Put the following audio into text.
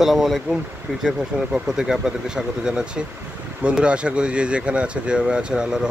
আসসালামু আলাইকুম, ফিউচার ফ্যাশনের পক্ষ থেকে আপনাদেরকে স্বাগত জানাচ্ছি। বন্ধুরা, আশা করি যে যেখানে আছেন, যেভাবে আছেন, আল্লাহর।